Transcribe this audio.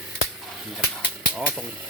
นี่ครับ อ๋อ ส่ง